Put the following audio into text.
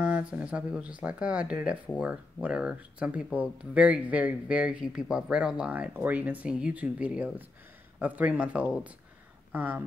And then some people just like, oh, I did it at 4, whatever. Some people, very, very, very few people I've read online or even seen YouTube videos of 3-month-olds.